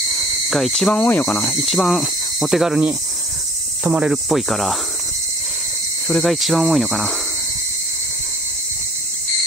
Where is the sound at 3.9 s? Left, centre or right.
Centre.